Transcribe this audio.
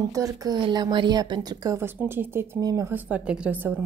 Întorc la Maria pentru că, vă spun cinstit, mie mi-a fost foarte greu să urmăresc.